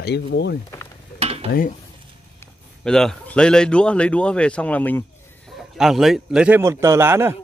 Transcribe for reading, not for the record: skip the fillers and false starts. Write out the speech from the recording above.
Đấy bố này. Đấy. Bây giờ lấy đũa về xong là mình lấy thêm một tờ lá nữa.